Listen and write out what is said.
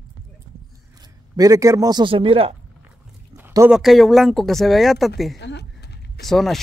Mire qué hermoso se mira todo aquello blanco que se ve allá, Tati. Son.